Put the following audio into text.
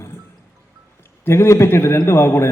ജഗതിയെ പറ്റിയിട്ട് രണ്ട് വാക്കുകൂടെ.